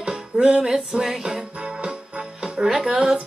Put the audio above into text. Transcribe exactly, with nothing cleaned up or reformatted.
Room is swinging, records.